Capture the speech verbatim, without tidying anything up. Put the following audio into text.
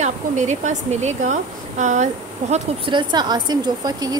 आपको मेरे पास मिलेगा आ, बहुत खूबसूरत सा आसिम जोफ़ा की ये।